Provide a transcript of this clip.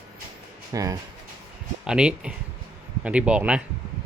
อันนี้ อย่างที่บอกนะ